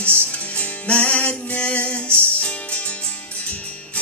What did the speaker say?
Madness.